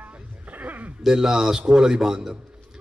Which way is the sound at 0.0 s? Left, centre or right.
Right.